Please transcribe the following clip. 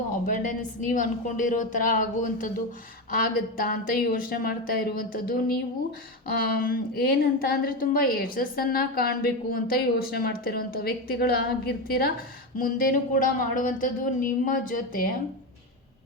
Abundance ನೀವು ಅಂದ್ಕೊಂಡಿರೋ ಥರ ಆಗುವಂಥದ್ದು ಆಗುತ್ತಾ ಅಂತ ಯೋಚನೆ ಮಾಡ್ತಾ ಇರುವಂಥದ್ದು. ನೀವು ಏನಂತ ಅಂದರೆ ತುಂಬ ಯಶಸ್ಸನ್ನು ಕಾಣಬೇಕು ಅಂತ ಯೋಚನೆ ಮಾಡ್ತಿರುವಂಥ ವ್ಯಕ್ತಿಗಳು ಆಗಿರ್ತೀರ. ಮುಂದೆನೂ ಕೂಡ ಮಾಡುವಂಥದ್ದು ನಿಮ್ಮ ಜೊತೆ.